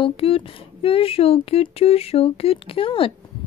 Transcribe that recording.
Cute. You're so cute. You're so cute, cute.